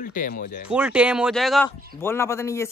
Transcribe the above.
Full टेम हो जाएगा। Full टेम हो जाएगा। बोलना पता नहीं ये।